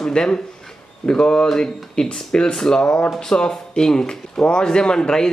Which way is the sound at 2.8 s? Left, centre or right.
Left.